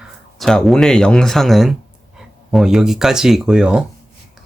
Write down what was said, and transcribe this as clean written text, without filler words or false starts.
자, 오늘 영상은 여기까지이고요.